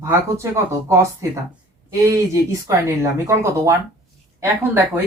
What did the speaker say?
ভাগ হচ্ছে কত? Cos theta. এই যে স্কয়ার নিলাম, ইকুয়াল কত? 1। এখন দেখো।